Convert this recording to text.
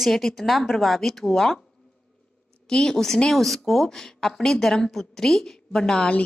सेठ इतना प्रभावित हुआ कि उसने उसको अपनी धर्मपुत्री बना लिया।